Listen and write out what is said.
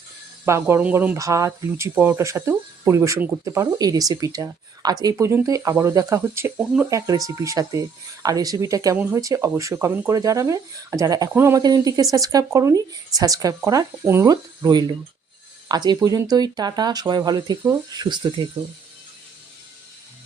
বা গরম গরম ভাত, লুচি, পরোটার সাথেও পরিবেশন করতে পারো এই রেসিপিটা। আজ এই পর্যন্তই, আবারও দেখা হচ্ছে অন্য এক রেসিপির সাথে। আর রেসিপিটা কেমন হয়েছে অবশ্যই কমেন্ট করে জানাবে। আর যারা এখনও আমার চ্যানেলটিকে সাবস্ক্রাইব করোনি, সাবস্ক্রাইব করার অনুরোধ রইল। আজ এই পর্যন্তই, টাটা, সবাই ভালো থেকো, সুস্থ থেকো।